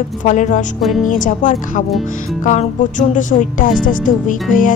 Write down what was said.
ফলের রস করে নিয়ে যাব আর খাবো, কারণ প্রচণ্ড শরীরটা আস্তে আস্তে উইক হয়ে।